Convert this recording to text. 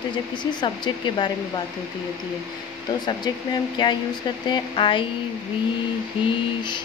जब किसी सब्जेक्ट के बारे में बात होती है तो सब्जेक्ट में हम क्या यूज़ करते हैं? आई, we, he,